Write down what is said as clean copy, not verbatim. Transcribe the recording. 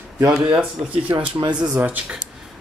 E olha essa daqui que eu acho mais exótica.